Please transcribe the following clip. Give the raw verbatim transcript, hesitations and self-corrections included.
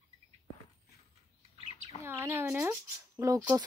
ഞാനവന് glucose.